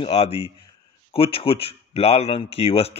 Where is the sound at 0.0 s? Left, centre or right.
Left.